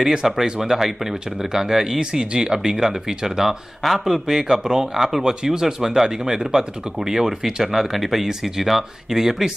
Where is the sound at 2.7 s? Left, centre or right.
Centre.